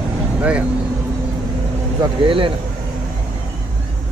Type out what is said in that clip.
Đây ạ. Giật ghế lên ạ.